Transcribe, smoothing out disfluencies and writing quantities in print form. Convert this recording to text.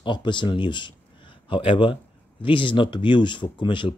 or personal use. However, this is not to be used for commercial.